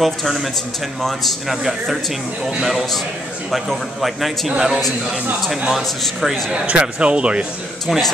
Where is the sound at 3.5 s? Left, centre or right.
Centre.